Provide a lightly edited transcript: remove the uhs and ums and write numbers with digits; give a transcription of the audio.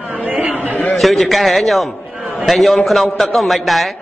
ឈឺចង្កេះហ៎ញោម? តែញោមក្នុងទឹកក៏មិនដែរ។